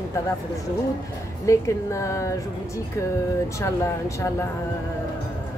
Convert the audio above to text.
تضافر الجهود، لكن je vous dis que ان شاء الله ان شاء الله.